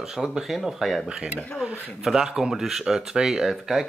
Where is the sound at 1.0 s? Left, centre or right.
Centre.